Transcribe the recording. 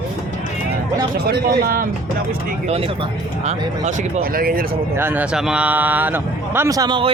Wala akong support po, ma'am. Wala akong sticker. Tony. Ha? Oh, sige po. Ilalagay niyo sa motor. Yan, sa mga ano. Ma'am, sama ko.